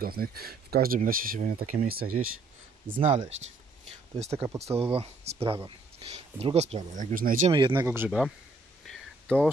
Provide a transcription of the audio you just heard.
W każdym lesie się powinno takie miejsca gdzieś znaleźć. To jest taka podstawowa sprawa. Druga sprawa, jak już znajdziemy jednego grzyba, to